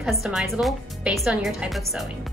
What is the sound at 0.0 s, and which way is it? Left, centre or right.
A woman's voice, centre.